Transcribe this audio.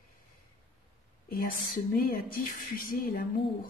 Et à semer, à diffuser l'amour.